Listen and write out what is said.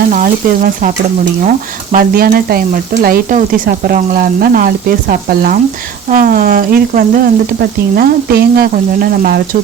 4 பேர் தான் சாப்பிட முடியும். மத்தியான டைம் மட்டும் லைட்டாக ஊற்றி சாப்பிட்றவங்களா இருந்தால் 4 பேர் சாப்பிட்லாம். இதுக்கு வந்துட்டு பார்த்திங்கன்னா தேங்காய் கொஞ்சோண்டு நம்ம அரைச்சி.